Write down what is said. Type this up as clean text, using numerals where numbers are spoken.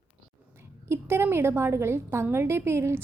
ഇത്തരം ഇടപാടുകളിൽ തങ്ങളുടെ പേരിൽ.